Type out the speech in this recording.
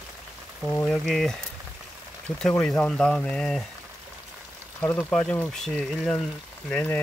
여기 주택으로 이사 온 다음에 하루도 빠짐없이 1년 내내.